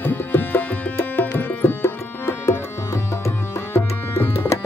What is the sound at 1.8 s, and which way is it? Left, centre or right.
Music, left.